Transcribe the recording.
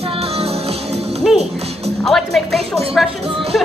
Knee. I like to make facial expressions.